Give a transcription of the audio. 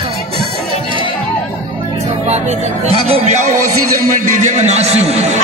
थाको ब्याव होसी जब मैं डीजे में नाचूं।